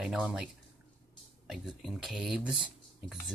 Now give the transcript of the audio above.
I know in like in caves, like.